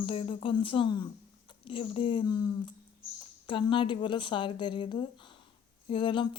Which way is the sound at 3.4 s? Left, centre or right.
Left.